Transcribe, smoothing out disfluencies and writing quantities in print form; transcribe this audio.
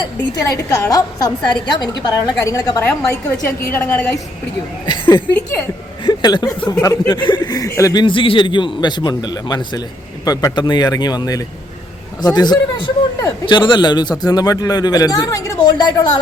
Detail ആയിട്ട് കാണാം, സംസാരിക്കാം, എനിക്ക് പറയാനുള്ള കാര്യങ്ങളൊക്കെ പറയാം. മൈക്ക് വെച്ച് ഞാൻ കീഴടങ്ങാണ് ഗൈസ്. പിടിക്കൂ, പിടിക്കേ. അല്ല, പറഞ്ഞു. അല്ല, ബിൻസിക്ക് ശരിക്കും വിഷമമുണ്ടല്ലോ മനസ്സിൽ ഇപ്പൊ പെട്ടെന്ന് ഈ ഇറങ്ങി വന്നേല്? സത്യം. ചെറിയൊരു വിഷമമുണ്ട്. ചെറുതല്ല, ഒരു സത്യസന്ധമായിട്ടുള്ള ഒരു വിലയിരുത്തൽ. ഞാൻ ഭയങ്കര ബോൾഡ് ആയിട്ടുള്ള.